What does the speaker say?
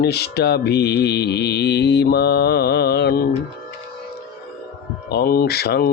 নিষ্ঠাভিমান। অংশাং।